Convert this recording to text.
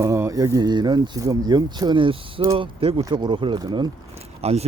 여기는 지금 영천에서 대구 쪽으로 흘러드는 안심.